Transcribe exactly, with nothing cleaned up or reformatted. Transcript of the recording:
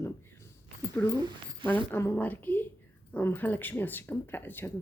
ఇప్పుడు మనం అమ్మవారికి మహాలక్ష్మి అష్టకం చదువు.